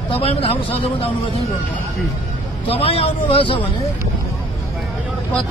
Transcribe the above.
तपाईँ पनि हाम्रो सहयोगमा आउनुभएको थियो नि, तपाईँ आउनुभएछ भने।